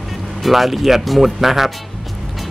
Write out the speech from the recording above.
รายละเอียดหมุดนะครับ